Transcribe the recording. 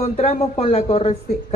Encontramos con la